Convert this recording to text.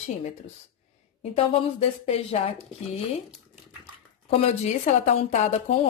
Centímetros. Então, vamos despejar aqui. Como eu disse, ela tá untada com